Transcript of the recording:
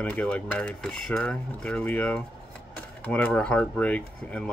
Gonna get like married for sure. They're Leo. Whatever heartbreak and